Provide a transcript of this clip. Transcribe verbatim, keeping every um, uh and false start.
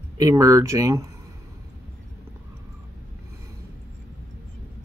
Emerging.